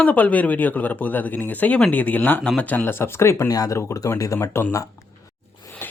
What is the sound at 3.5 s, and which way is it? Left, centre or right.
Speech, left.